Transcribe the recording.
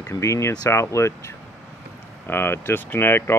Convenience outlet, disconnect.